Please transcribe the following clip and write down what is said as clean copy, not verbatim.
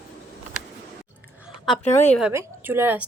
আপনারাও এভাবে চুলার।